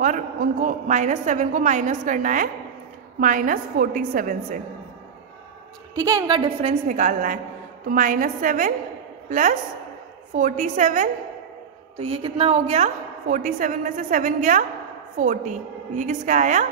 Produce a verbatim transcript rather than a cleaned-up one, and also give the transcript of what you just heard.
और उनको minus seven को माइनस करना है minus forty seven से, ठीक है, इनका डिफरेंस निकालना है। तो minus seven plus forty seven, तो ये कितना हो गया, फोर्टी सेवन में से सेवन गया फोर्टी, ये किसका आया?